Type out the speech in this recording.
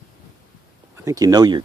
I think you know you're